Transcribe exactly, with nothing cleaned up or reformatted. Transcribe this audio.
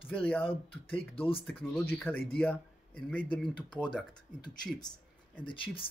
Very hard to take those technological idea and make them into product, into chips. And the chips.